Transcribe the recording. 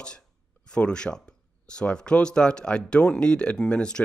Photoshop. So I've closed that. I don't need administrator.